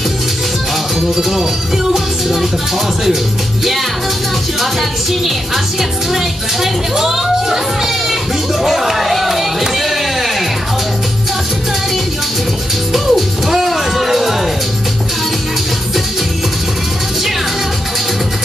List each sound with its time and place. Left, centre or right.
6.1 s speech: centre
12.9 s music: centre